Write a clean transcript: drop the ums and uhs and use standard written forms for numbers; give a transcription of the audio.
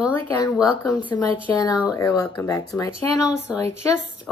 Well, again, welcome to my channel, or welcome back to my channel. So I just